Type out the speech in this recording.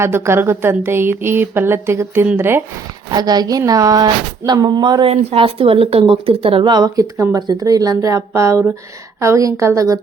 ಅದು ಕರಗುತ್ತಂತೆ ಈ ಪಲ್ಯ ತಿಂದರೆ. ಹಾಗಾಗಿ ನಮ್ಮಮ್ಮವ್ರು ಏನು ಜಾಸ್ತಿ ಹೊಲಕ್ಕೆ ಹಂಗೆ ಹೋಗ್ತಿರ್ತಾರಲ್ವ, ಅವಾಗ ಕಿತ್ಕೊಂಬರ್ತಿದ್ರು. ಇಲ್ಲಾಂದರೆ ಅಪ್ಪ ಅವರು ಅವಾಗಿನ ಕಾಲ್ದಾಗ.